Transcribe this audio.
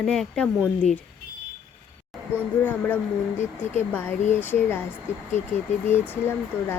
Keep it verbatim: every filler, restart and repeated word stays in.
একটা মন্দির। বন্ধুরা, আমরা মন্দির থেকে বাড়ি এসে রাজদীপকে খেতে দিয়েছিলাম। তো।